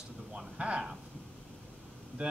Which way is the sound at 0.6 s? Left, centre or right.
Right.